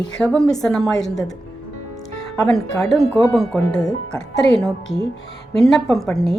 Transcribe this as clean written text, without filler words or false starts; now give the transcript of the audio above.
மிகவும் விசனமாயிருந்தது. அவன் கடும் கோபம் கொண்டு கர்த்தரை நோக்கி விண்ணப்பம் பண்ணி.